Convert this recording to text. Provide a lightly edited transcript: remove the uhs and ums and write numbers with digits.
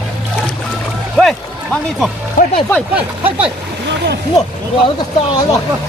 Hei, mang ni chu. Pai, pai, pai, pai, pai, pai. Ngo, ngo, ka sa la.